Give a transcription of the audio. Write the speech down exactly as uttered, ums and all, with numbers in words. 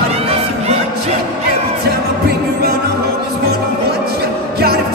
Every time I bring her on, the homies wanna watch ya. Got it.